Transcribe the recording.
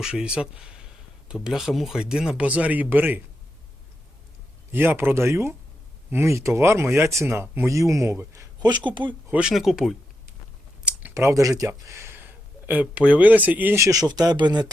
60, то, бляха-муха, йди на базар і бери. Я продаю, мій товар, моя ціна, мої умови. Хоч купуй, хоч не купуй. Правда життя. Появилися інші, що в тебе не.